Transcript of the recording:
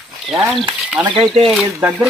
Friends మనకైతే దగ్గర.